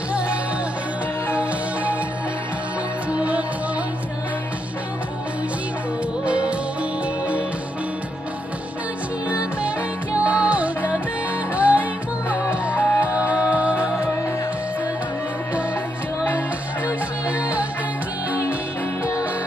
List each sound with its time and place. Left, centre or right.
1.3 s music: centre
3.1 s music: centre
6.2 s music: centre
9.3 s music: centre
16.3 s music: centre